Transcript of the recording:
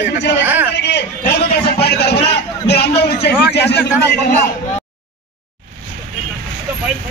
Telugu Desam party తరఫున మీరు అందరూ.